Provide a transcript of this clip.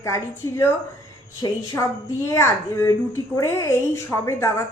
কারি ছিল, সেই সব দিয়ে আজ রুটি করে এই সবে দাদা।